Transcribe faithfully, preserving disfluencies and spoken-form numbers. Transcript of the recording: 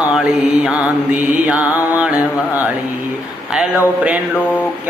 वाली आंधी आवण वाली। हेलो फ्रेंड लोग।